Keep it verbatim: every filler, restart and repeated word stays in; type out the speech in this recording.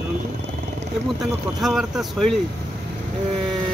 ଏବଂ ତାଙ୍କ କଥାବାର୍ତ୍ତା ଶୈଳୀ।